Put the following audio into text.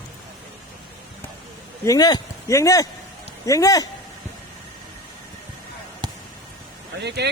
ยิงดิ ยิงดิ ยิงดิ ไปเก่ง